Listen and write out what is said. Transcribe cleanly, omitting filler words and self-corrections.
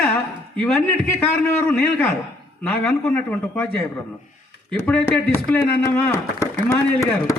ఇవన్నిటికీ కారణం ఎవరు? నేను కాదు, నా వెనుకున్నటువంటి ఉపాధ్యాయ బృందం. ఎప్పుడైతే డిసిప్లిన్ అన్నామా, ఇమానుయేల్ గారు.